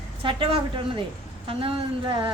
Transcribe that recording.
చట్టం ఒకటి ఉన్నది. 1900.